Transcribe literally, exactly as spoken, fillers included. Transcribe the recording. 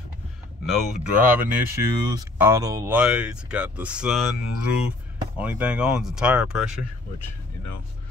No driving issues, auto lights, got the sunroof. Only thing on is the tire pressure, which, you know,